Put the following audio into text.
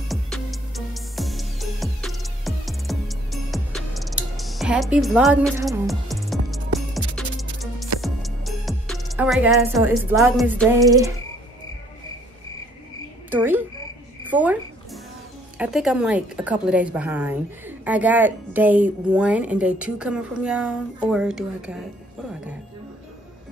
Happy Vlogmas. Hold on. All right, guys, so it's Vlogmas day 3, 4. I think I'm like a couple of days behind. I got day 1 and day 2 coming from y'all. Or do I got, what do I got?